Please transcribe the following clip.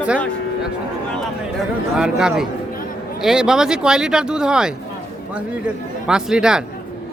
আর গাভী। এ বাবাজি কয় লিটার দুধ হয়? 5 লিটার। 5 লিটার।